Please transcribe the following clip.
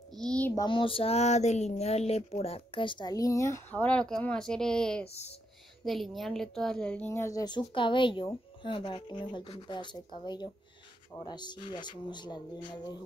Y vamos a delinearle por acá esta línea. Ahora lo que vamos a hacer es delinearle todas las líneas de su cabello. Ah, para aquí me falta un pedazo de cabello. Ahora sí hacemos las líneas de su